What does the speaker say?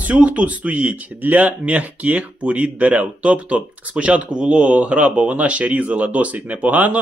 Сюг тут стоїть для м'яких порід дерев. Тобто спочатку вологого граба вона ще різала досить непогано.